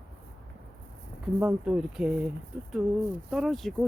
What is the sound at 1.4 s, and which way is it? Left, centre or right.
Speech, centre.